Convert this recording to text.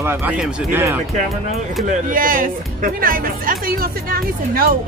Life. I can't even sit down. The camera know? Yes. We not even. I said, you gonna sit down? He said, no.